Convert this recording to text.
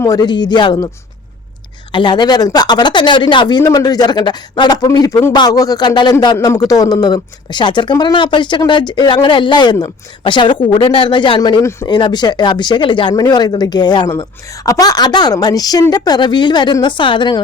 ഓരോ രീതിയാകുന്നു. അല്ലാതെ വേറെ ഇപ്പം അവിടെ തന്നെ ഒരു നവീൻ പറഞ്ഞൊരു ചെറുക്കന്റെ നടപ്പും ഇരിപ്പും ഭാഗമൊക്കെ കണ്ടാൽ എന്താ നമുക്ക് തോന്നുന്നത്? പക്ഷെ ആ ചെറുക്കൻ പറയുന്ന ആ ചെറുക്കന്റെ അങ്ങനെയല്ല എന്ന്. പക്ഷെ അവരുടെ കൂടെ ഉണ്ടായിരുന്ന ജാൻമണിയും അഭിഷേകല്ലേ, ജാൻമണി പറയുന്നത് ഗേ ആണെന്ന്. അപ്പൊ അതാണ് മനുഷ്യന്റെ പിറവിയിൽ വരുന്ന സാധനങ്ങൾ.